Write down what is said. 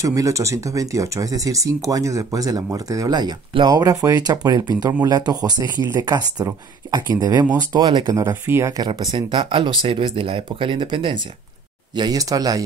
En 1828, es decir, 5 años después de la muerte de Olaya. La obra fue hecha por el pintor mulato José Gil de Castro, a quien debemos toda la iconografía que representa a los héroes de la época de la independencia. Y ahí está Olaya.